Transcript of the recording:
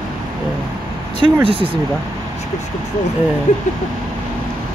예, 책임을 질 수 있습니다. 시끌시끌. 예.